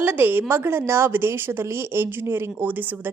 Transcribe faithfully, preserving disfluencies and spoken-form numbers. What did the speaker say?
ಅಲ್ಲದೆ ಮಗಳನ್ನ ವಿದೇಶದಲ್ಲಿ ಎಂಜಿನಿಯರಿಂಗ್ ಓದಿಸುವುದಕ್ಕೆ.